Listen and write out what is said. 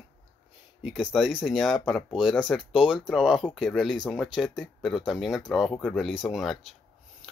y que está diseñada para poder hacer todo el trabajo que realiza un machete, pero también el trabajo que realiza un hacha.